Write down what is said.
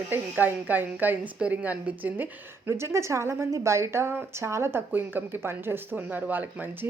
ఇంకా ఇంకా ఇంకా ఇన్స్పైరింగ్ అనిపించింది. నిజంగా చాలామంది బయట చాలా తక్కువ ఇన్కమ్కి పనిచేస్తూ ఉన్నారు. వాళ్ళకి మంచి.